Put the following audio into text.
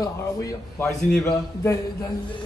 العربية. وعايزين إيه بقى؟ ده.